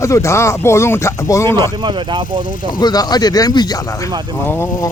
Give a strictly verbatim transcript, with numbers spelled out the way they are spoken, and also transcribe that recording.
အဲ့ဆိုဒါအပေါ်ဆုံးထအပေါ်ဆုံးတော့ ဒီမှာဗျာဒါအပေါ်ဆုံးတက် အခုဒါအဲ့တဲ့တိုင်းပြီးကြလာတာ ဒီမှာဒီမှာ။ ဩ။